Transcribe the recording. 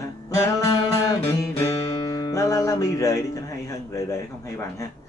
La la la mi rê, la la la mi rê đi cho nó hay hơn, rê rê không hay bằng ha.